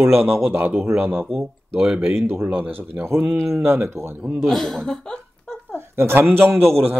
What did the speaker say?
혼란하고 나도 혼란하고 너의 메인도 혼란해서 그냥 혼란의 도가니, 혼돈의 도가니. 그냥 감정적으로.